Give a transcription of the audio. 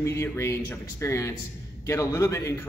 Intermediate range of experience, get a little bit incorrect.